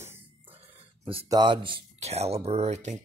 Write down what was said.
This Dodge Caliber, I think.